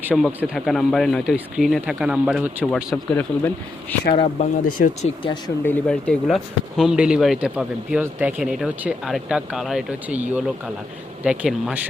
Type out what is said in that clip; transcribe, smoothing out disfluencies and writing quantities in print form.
বক্সে থাকা নাম্বারে নয়তো স্ক্রিনে থাকা নাম্বারে হচ্ছে হোয়াটসঅ্যাপ করে ফেলবেন। সারা বাংলাদেশে হচ্ছে ক্যাশ অন ডেলিভারিতে এগুলো হোম ডেলিভারিতে পাবেন। ভিউয়ার্স দেখেন, এটা হচ্ছে আরেকটা কালার, এটা হচ্ছে ইয়েলো কালার। দেখেন।